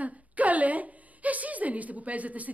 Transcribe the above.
Καλέ, εσείς δεν είστε που παίζετε στην